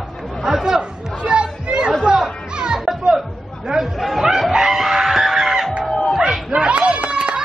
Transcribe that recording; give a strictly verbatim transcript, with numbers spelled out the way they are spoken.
Attends. Attends. Viens. Viens.